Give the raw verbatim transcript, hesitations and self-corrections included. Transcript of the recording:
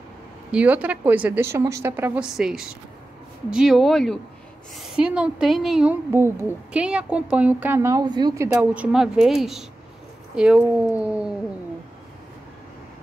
E outra coisa, deixa eu mostrar pra vocês. De olho, se não tem nenhum bulbo. Quem acompanha o canal viu que da última vez eu...